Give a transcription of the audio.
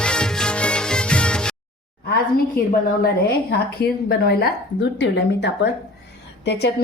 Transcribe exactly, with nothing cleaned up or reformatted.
आज मी खीर बनवणार आहे. हा खीर बनवायला दूध ठेवलं मी तापत, त्याच्यात.